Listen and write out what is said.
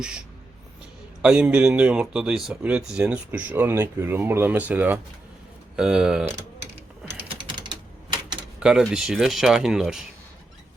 Ayın birinde yumurtladıysa üreteceğiniz kuş, örnek veriyorum. Burada mesela kara dişiyle şahin var.